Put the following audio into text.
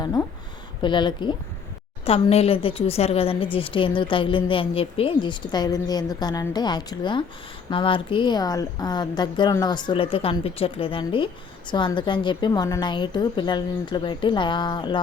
పిల్లలకి. తమ్నేల్ అయితే చూశారు కదండి, దిష్టి ఎందుకు తగిలింది అని చెప్పి. దిష్టి తగిలింది ఎందుకనంటే యాక్చువల్గా మా వారికి దగ్గర ఉన్న వస్తువులు అయితే కనిపించట్లేదండి. సో అందుకని చెప్పి మొన్న నైట్ పిల్లల ఇంట్లో పెట్టి.